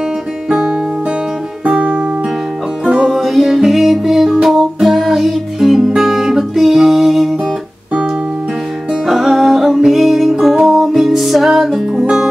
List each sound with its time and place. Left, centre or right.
0.5 s guitar: centre
1.6 s music: right
2.8 s music: centre
9.0 s music: centre